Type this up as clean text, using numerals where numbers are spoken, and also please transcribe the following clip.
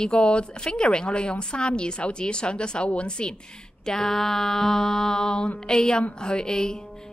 個 fingering，我哋用三二手指上咗手腕先，down A 音去 A。